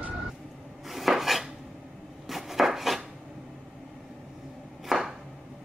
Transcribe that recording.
(no speech)